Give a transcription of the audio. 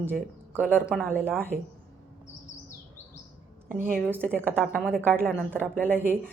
म्हणजे कलर पण आलेला आहे. आणि हे व्यवस्थित एका ताटामध्ये काढल्यानंतर आपल्याला हे.